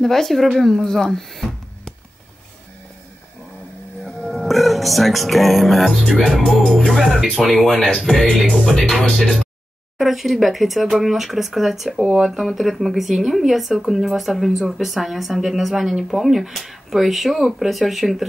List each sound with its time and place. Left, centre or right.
0.0 s speech: centre
4.3 s music: centre
6.4 s music: centre
6.9 s speech: centre